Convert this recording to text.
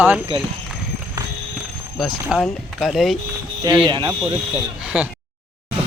பொருட்கள். Bus stand, கடை. தேவையான பொருட்கள்.